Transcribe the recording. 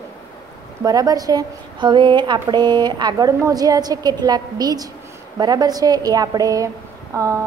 બરાબર છે? હવે આપણે આગળનો જે આ છે કેટલાક બીજ, બરાબર છે, એ આપણે.